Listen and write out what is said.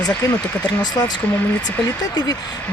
Закинути Катеринославському муніципалітетові.